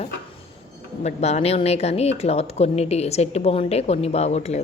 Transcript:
But బాగానే ఉన్నాయి కానీ క్లాత్ కొన్నిటి సెట్ బాగుంటే కొన్ని బాగోట్లేదు.